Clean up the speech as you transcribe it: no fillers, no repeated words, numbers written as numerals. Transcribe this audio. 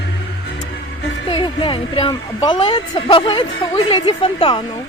Ух ти, глянь, прям балет, балет у вигляді фонтану.